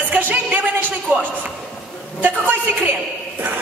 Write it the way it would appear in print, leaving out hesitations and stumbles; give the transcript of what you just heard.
Скажіть, де ви знайшли кошти? Та какой секрет?